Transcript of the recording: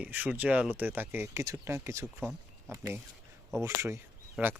সূর্যের আলোতে তাকে কিছুটা কিছুক্ষণ আপনি অবশ্যই রাখতে।